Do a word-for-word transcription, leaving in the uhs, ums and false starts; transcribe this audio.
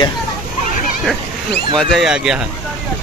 मजा ही आ गया।